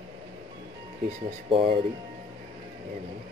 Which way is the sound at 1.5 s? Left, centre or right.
Right.